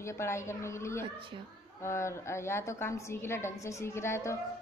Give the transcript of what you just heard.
पढ़ाई करने के लिए। अच्छा। और या तो काम सीख ले, ढंग से सीख रहा है तो।